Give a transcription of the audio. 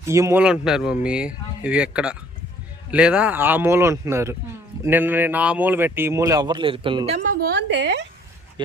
ఈ మూల అంటున్నారు మమ్మీ, ఇవి ఎక్కడ లేదా ఆ మూల అంటున్నారు. నిన్న నేను ఆ మూల పెట్టి ఈ మూల ఎవరు లేరు పిల్లలు. బాగుంది.